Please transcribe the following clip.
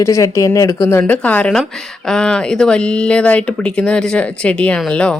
ഒരു ചട്ടി തന്നെ എടുക്കുന്നുണ്ട്. കാരണം ഇത് വലിയതായിട്ട് പിടിക്കുന്ന ഒരു ചെടിയാണല്ലോ.